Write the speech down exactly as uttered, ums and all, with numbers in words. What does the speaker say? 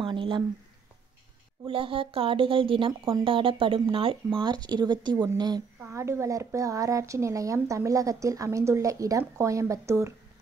மாநிலம். உலக காடுகள் தினம் கொண்டாடப்படும் நாள் மார்ச் இருபத்தி ஒன்று. காடு வளர்ப்பு ஆராய்ச்சி நிலையம் தமிழகத்தில் அமைந்துள்ள இடம் கோயம்புத்தூர்.